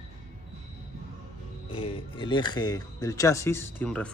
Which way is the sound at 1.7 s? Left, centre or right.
Centre.